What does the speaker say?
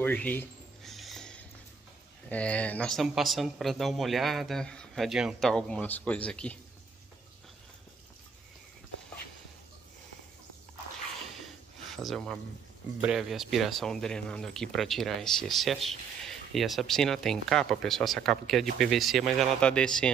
Hoje nós estamos passando para dar uma olhada, adiantar algumas coisas aqui. Fazer uma breve aspiração drenando aqui para tirar esse excesso. E essa piscina tem capa, pessoal. Essa capa aqui é de PVC, mas ela tá descendo.